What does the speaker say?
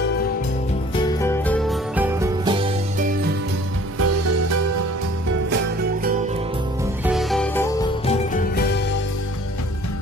(no speech)